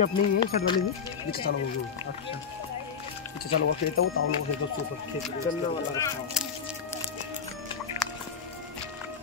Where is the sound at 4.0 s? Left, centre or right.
Left.